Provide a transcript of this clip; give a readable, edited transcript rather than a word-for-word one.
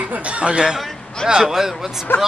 Okay. Yeah, what's the problem?